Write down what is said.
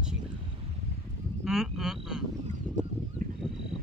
China.